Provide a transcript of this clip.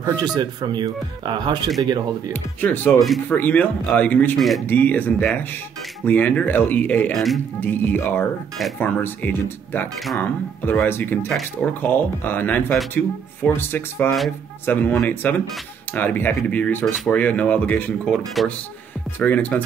Purchase it from you, how should they get a hold of you? Sure. So if you prefer email, you can reach me at D as in dash, Leander, Leander, at farmersagent.com. Otherwise, you can text or call 952-465-7187. I'd be happy to be a resource for you. No obligation quote, of course. It's very inexpensive.